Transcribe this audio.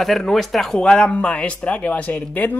Hacer nuestra jugada maestra, que va a ser Dead.